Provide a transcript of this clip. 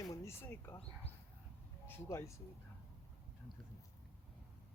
있으니까 주가 있으니까. 잔 드세요.